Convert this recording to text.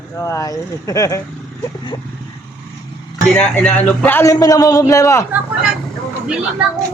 Bye. Inaano pa. Kaya alin pa na mo problema? Bilim ako.